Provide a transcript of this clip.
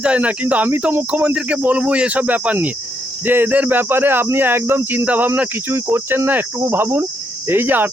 চাই না, কিন্তু আমি তো মুখ্যমন্ত্রীকে বলবো এসব ব্যাপার নিয়ে যে এদের ব্যাপারে আপনি একদম চিন্তাভাবনা কিছুই করছেন না, একটুকু ভাবুন। এই যে।